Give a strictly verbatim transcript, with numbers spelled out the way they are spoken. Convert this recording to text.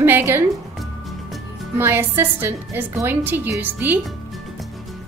Megan, my assistant, is going to use the